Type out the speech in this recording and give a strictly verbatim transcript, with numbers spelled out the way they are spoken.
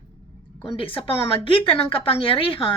Kundi sa pamamagitan ng kapangyarihan.